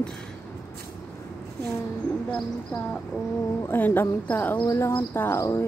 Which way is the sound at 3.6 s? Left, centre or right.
Left.